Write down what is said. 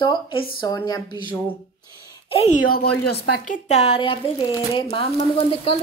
E Sonia Bijou. E io voglio spacchettare a vedere, mamma mia quanto è caldo.